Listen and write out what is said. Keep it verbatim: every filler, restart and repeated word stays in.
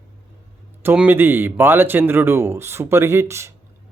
తొమ్మిది Balachandrudu super hit.